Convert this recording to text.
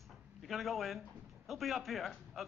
You're gonna go in. He'll be up here.